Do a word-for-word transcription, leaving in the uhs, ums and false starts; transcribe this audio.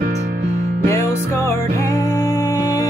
Nail-scarred hands.